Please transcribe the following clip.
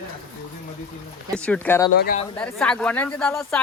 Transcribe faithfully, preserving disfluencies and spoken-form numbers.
Shoot करायला का आम्ही डायरेक्ट सागवानांचे झाला.